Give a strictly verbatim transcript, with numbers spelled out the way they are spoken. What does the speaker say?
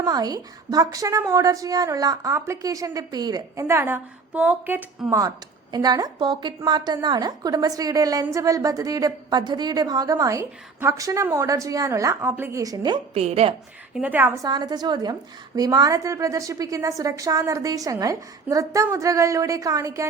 മായി ഭക്ഷണം ഓർഡർ ചെയ്യാനുള്ള ആപ്ലിക്കേഷന്റെ പേര് എന്താണ്? Pocket mart. എന്താണ്? പോക്കറ്റ് മാർട്ട് എന്നാണ് കുടുംബശ്രീയുടെ ലഞ്ചബിൾ പദ്ധതിയുടെ പദ്ധതിയുടെ ഭാഗമായി ഭക്ഷണം ഓർഡർ ചെയ്യാനുള്ള ആപ്ലിക്കേഷന്റെ പേര്. ഇന്നത്തെ അവസാനത്തെ ചോദ്യം: വിമാനത്തിൽ പ്രദർശിപ്പിക്കുന്ന സുരക്ഷാ നിർദ്ദേശങ്ങൾ നൃത്തമുദ്രകളിലൂടെ കാണിക്കാൻ.